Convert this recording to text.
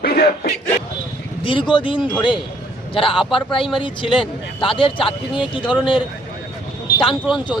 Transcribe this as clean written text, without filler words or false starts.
দীর্ঘদিন ধরে যারা আপার প্রাইমারি ছিলেন তাদের চাকরি নিয়ে কী ধরনের টানপোড়েন চলছে?